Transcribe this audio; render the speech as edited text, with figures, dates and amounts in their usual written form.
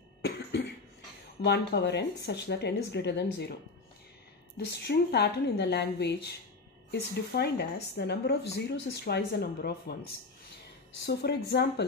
1 power n such that n is greater than 0. The string pattern in the language is defined as the number of zeros is twice the number of ones. So for example,